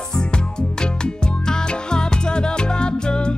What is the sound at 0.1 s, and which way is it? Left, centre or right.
Music, left.